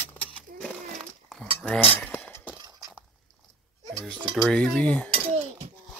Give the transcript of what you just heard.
All right. There's the gravy.